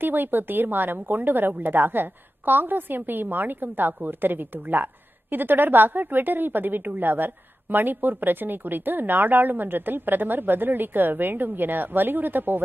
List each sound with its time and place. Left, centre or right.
0.0 s a woman's voice: right